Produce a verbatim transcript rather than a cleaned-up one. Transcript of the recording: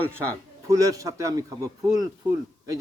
শাক ফুলের সাথে আমি খাবো, ফুল ফুল। এই।